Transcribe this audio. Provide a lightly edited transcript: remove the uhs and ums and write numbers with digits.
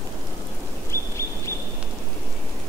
(no speech)